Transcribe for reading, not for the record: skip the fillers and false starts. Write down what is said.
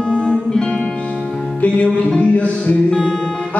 Quem eu queria ser.